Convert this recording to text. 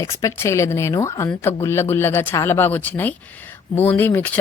Expect చేయలేదు నేను, అంత గుల్ల గుల్లగా చాలా బాగా వచ్చినాయి. బూందీ మిక్చర్.